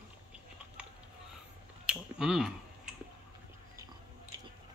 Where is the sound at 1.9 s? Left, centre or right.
Centre.